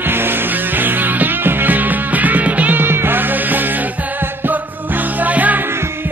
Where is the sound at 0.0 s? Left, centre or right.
Right.